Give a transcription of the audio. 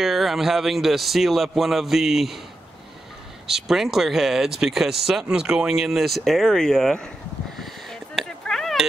Here I'm having to seal up one of the sprinkler heads because something's going in this area. It's a surprise.